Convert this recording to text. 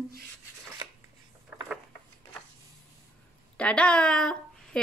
Tada!